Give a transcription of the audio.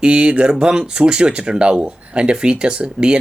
ഈ ഗർഭം സൂക്ഷിച്ചു വെച്ചിട്ടുണ്ടാവുമോ? അതിൻ്റെ ഫീറ്റസ് DNA?